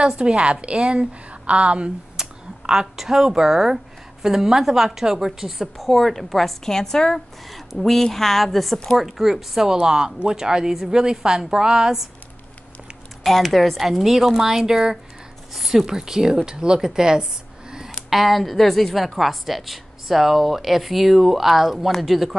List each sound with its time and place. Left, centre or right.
0.0 s a woman's voice: right
2.1 s speech: centre
7.4 s speech: centre
13.2 s speech: centre
18.1 s speech: centre